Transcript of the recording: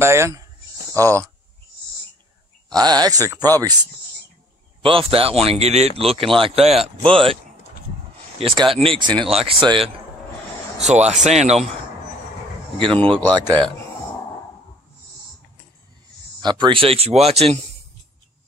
Bad. I actually could probably buff that one and get it looking like that, but it's got nicks in it, like I said. So I sand them and get them to look like that. I appreciate you watching.